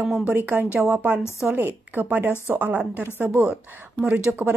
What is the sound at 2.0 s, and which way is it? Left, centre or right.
Speech, right.